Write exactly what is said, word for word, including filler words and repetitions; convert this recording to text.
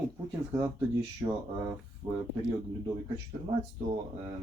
Путін сказав тоді, що е, в період Людовіка чотирнадцятого.